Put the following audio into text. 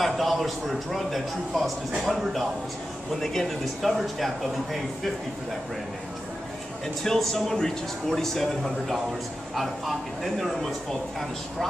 $5 for a drug, that true cost is $100. When they get into this coverage gap, they'll be paying $50 for that brand name drug. Until someone reaches $4,700 out of pocket. Then they're in what's called catastrophic.